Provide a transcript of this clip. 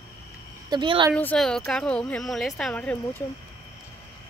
También la luz del carro me molesta mucho.